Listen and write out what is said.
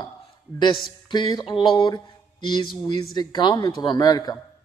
The Spirit of the Lord is with the government of America.